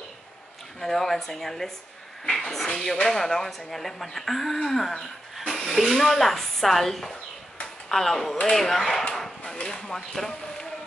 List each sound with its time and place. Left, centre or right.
0.7 s speech: centre
7.6 s a sound: centre
8.5 s speech: centre